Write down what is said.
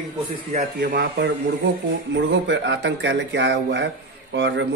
की कोशिश की जाती है। वहाँ पर मुर्गों पर आतंक कहले के आया हुआ है और।